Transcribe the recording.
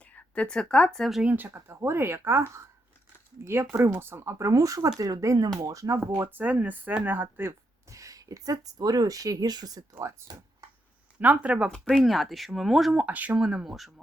ТЦК — це вже інша категорія, яка є примусом. А примушувати людей не можна, бо це несе негатив. І це створює ще гіршу ситуацію. Нам треба прийняти, що ми можемо, а що ми не можемо.